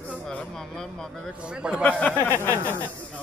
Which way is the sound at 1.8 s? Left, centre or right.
Centre.